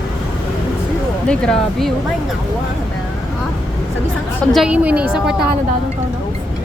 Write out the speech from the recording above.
Day, grabe oh. 咪牛啊，係咪啊？ Pag jay mo ini isa kwartahan na dalong ka no.